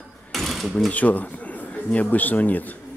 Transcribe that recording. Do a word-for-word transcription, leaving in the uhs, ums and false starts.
Чтобы ничего необычного нет.